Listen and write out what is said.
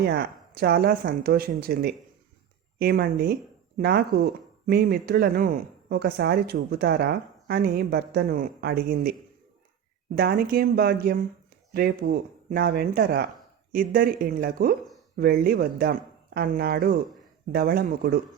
చాలా సంతోషించింది. ఏమండి, నాకు మీ మిత్రులను ఒకసారి చూపుతారా అని భర్తను అడిగింది. దానికేం భాగ్యం, రేపు నా వెంటరా, ఇద్దరి ఇండ్లకు వెళ్ళి వద్దాం అన్నాడు ధవళముఖుడు.